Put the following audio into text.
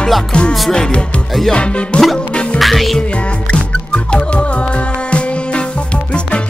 Black Roots Radio. Hey yo.